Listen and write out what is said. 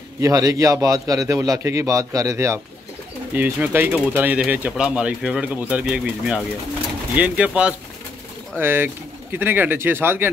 ये हरे की आप बात कर रहे थे, वो लाखे की बात कर रहे थे आप। ये बीच में कई कबूतर हैं, ये देखें चपड़ा हमारा फेवरेट कबूतर भी एक बीच में आ गया। ये इनके पास कितने घंटे, 6-7 घंटे।